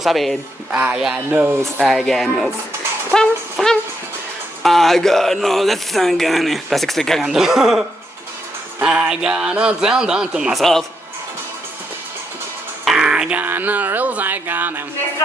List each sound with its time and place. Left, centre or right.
0.0 s speech: centre
0.7 s speech: centre
0.9 s a man's voice: centre
1.3 s speech: right
1.6 s speech: centre
3.2 s music: centre
4.6 s speech: centre
8.8 s a man's voice: centre
10.6 s speech: centre
12.8 s speech: centre; by 14.8 s right